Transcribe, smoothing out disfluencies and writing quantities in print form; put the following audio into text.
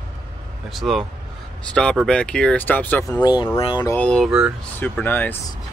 Nice little stopper back here, stop stuff from rolling around all over. Super nice.